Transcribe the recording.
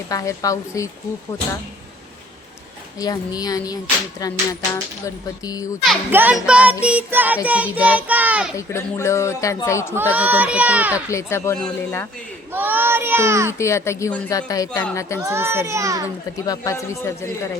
बाहेर पाऊसही खूप होता. यांनी आणि यांच्या मित्रांनी आता गणपती उचलून घेतलेला आहे. त्याची विदाई. आता इकडं मुलं त्यांचाही छोटा जो गणपती होता क्लेचा बनवलेला, तोही ते आता घेऊन जात आहेत. त्यांना त्यांचं विसर्जन म्हणजे गणपती बाप्पाचं विसर्जन करायचं.